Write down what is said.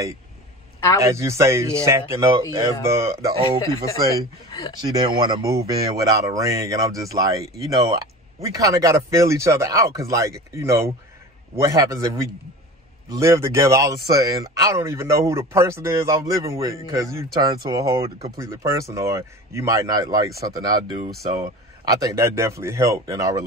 As you say, shacking up, as the old people say, she didn't want to move in without a ring. And I'm just like, you know, we kind of got to feel each other out because, like, you know, what happens if we live together all of a sudden, I don't even know who the person is I'm living with because you turn to a whole completely person, or you might not like something I do. So I think that definitely helped in our